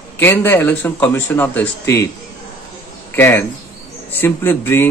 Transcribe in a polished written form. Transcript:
Can the Election Commission of the state can simply bring